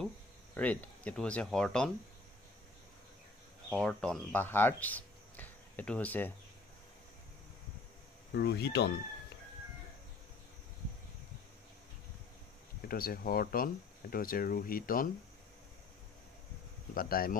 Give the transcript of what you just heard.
Red. এইটো হৈছে Horton বা হাৰ্টছ, এইটো হৈছে ৰোহিতন, এইটো হৈছে হৰ্টন, এইটো হৈছে ৰোহিতন বা ডায়মণ্ড।